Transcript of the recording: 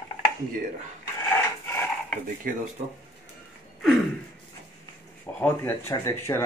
ये रहा। तो देखिए दोस्तों, बहुत ही अच्छा टेक्सचर।